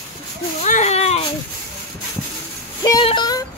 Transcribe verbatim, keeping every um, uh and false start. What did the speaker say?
One, two.